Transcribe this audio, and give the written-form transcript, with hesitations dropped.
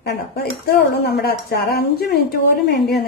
കണ്ടോ? അപ്പൊ ഇത്രേ ഉള്ളൂ നമ്മുടെ അച്ചാർ. 5 മിനിറ്റ് പോലും വേണ്ടി.